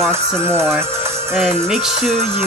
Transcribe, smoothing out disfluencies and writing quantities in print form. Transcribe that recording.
Want some more. And make sure you